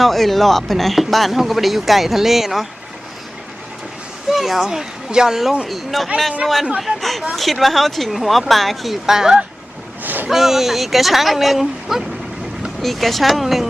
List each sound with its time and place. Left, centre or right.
0.0 s speech: centre
4.3 s speech: centre
10.0 s boat: right
10.2 s speech: centre